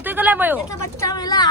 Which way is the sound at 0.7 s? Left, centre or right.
Centre.